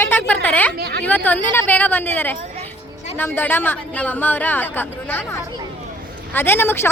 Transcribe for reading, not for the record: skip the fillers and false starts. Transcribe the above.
ಲೇಟಾಗಿ ಬರ್ತಾರೆ, ಇವತ್ತೊಂದಿನ ಬೇಗ ಬಂದಿದ್ದಾರೆ. ನಮ್ಮ ದೊಡ್ಡಮ್ಮ, ನಮ್ಮ ಅಮ್ಮ ಅವರ ಅಕ್ಕ. ಅದೇ ನಮಗೆ.